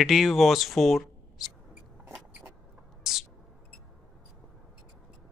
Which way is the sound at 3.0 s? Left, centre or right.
Centre.